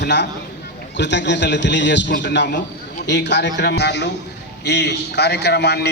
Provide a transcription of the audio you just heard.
కృతజ్ఞతలు తెలియజేసుకుంటున్నాము. ఈ కార్యక్రమాన్ని.